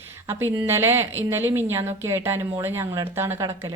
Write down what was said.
അപ്പോൾ ഇന്നലെ മിഞ്ഞാന്നൊക്കെ ആയിട്ട് അനുമോള് ഞങ്ങളടുത്താണ് കിടക്കൽ.